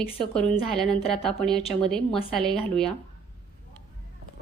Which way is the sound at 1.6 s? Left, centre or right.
Centre.